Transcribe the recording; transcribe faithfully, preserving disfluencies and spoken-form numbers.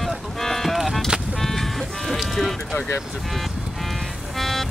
Ei oikein pysy pystyssä.